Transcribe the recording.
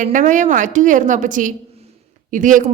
എണ്ണമയം മാറ്റുകയായിരുന്നു അപ്പച്ചി. ഇത് കേൾക്കുമ്പോൾ.